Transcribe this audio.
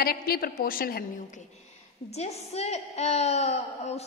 Directly proportional है mu के। जिस